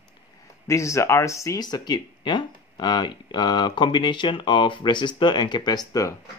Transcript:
This is a RC circuit, yeah? Combination of resistor and capacitor.